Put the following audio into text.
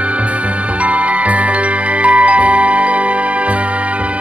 (no speech)